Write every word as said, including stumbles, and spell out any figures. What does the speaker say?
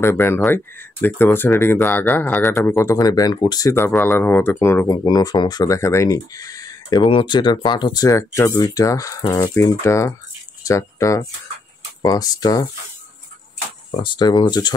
Band হয়। দেখতে পাচ্ছেন এটি কিন্তু আগা, আগাটা আমি কতখানি ব্যান্ড করছি, তারপর আল্লাহর রহমতে কোনো রকম কোনো সমস্যা দেখা দেয়নি। এবং হচ্ছে এটার পার্ট হচ্ছে একটা, দুইটা, তিনটা, চারটা, পাঁচটা, পাঁচটা এবং হচ্ছে ছয়।